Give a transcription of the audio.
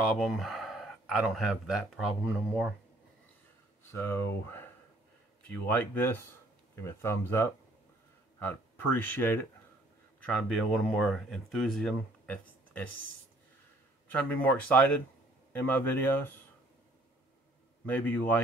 Problem. I don't have that problem no more. So if you like this, give me a thumbs up. I'd appreciate it. I'm trying to be a little more enthusiasm. Trying to be more excited in my videos. Maybe you like.